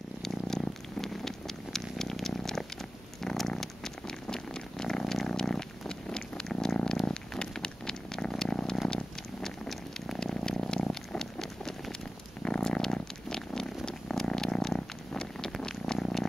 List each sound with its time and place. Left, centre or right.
0.2 s purr: centre
3.2 s cat: centre
7.1 s a sound: centre
9.7 s purr: centre